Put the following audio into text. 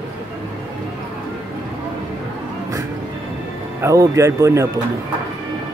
I hope you are bona bona.